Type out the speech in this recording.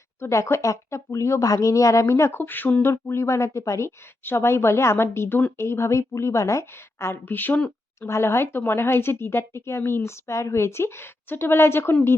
তো দেখো একটা পুলিও ভাঙেনি। আর আমি না খুব সুন্দর পুলি বানাতে পারি, সবাই বলে আমার দিদুন এইভাবেই পুলি বানায় আর ভীষণ ভালো হয়। তো মনে হয় যে দিদার থেকে আমি ইন্সপায়ার হয়েছি। ছোটোবেলায় যখন।